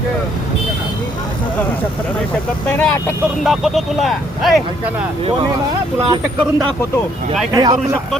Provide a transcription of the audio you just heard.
करू शकत नाही ना, अटक करून दाखवतो तुला. ऐ, कोण आहे ना, तुला अटक करून दाखवतो. काय काय करू शकतो.